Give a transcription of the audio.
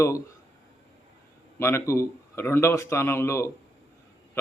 మనకు రెండవ స్థానంలో.